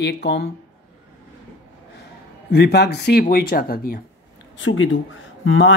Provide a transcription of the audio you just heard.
એકમ વિભાગ સી પહોંચ્યા હતા ત્યાં શું કીધું?